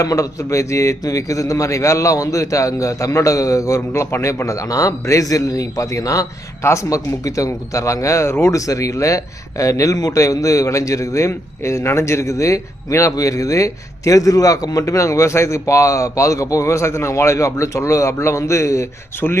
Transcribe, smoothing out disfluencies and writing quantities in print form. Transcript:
மண்டபத்தில் போய் எடுத்து வைக்கிறது, இந்த மாதிரி வேலைலாம் வந்து அங்கே தமிழ்நாடு கவர்மெண்ட்லாம் பண்ணவே பண்ணாது. ஆனால் பிரேசில் நீங்கள் பார்த்தீங்கன்னா டாஸ்மாக் முக்கியத்துவம் கொடுத்துட்றாங்க. ரோடு சரியில்லை, நெல் மூட்டை வந்து விளைஞ்சிருக்குது, இது நனைஞ்சிருக்குது, வீணாக போயிருக்குது. தேர்தலுக்காக மட்டுமே நாங்கள் விவசாயத்துக்கு பாதுகாப்போம், விவசாயத்தை நாங்கள் வாழ வைப்போம் அப்படிலாம் வந்து சொல்லி.